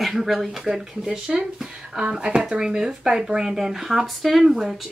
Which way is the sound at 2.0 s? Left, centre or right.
Right.